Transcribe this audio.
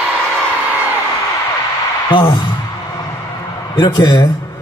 아, 이렇게.